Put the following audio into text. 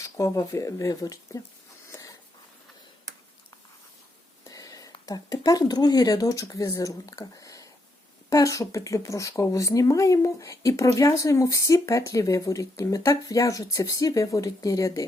Пружкова виворітня. Так, тепер другий рядочок візерунка. Першу петлю пружкову знімаємо і пров'язуємо всі петлі виворітніми. Так в'яжуться всі виворітні ряди.